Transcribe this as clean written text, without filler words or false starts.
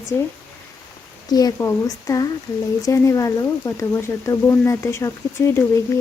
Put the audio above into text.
কি এক অবস্থা, আল্লাহ জানে ভালো। গত বছর তো বন্যাতে সব কিছুই ডুবে গিয়ে।